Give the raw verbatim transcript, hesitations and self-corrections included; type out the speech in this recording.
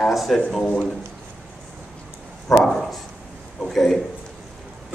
Asset-owned properties, okay?